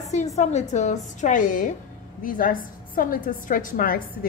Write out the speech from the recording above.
I've seen some little striae. These are some little stretch marks.